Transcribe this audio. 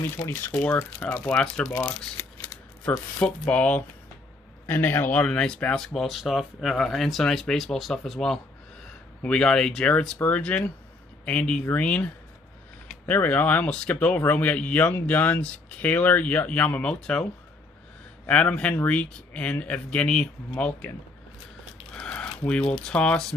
2020 Score blaster box for football. And they had a lot of nice basketball stuff and some nice baseball stuff as well. We got a Jared Spurgeon, Andy Green. There we go. I almost skipped over him. We got Young Guns, Kailer Yamamoto, Adam Henrique, and Evgeny Malkin. We will toss.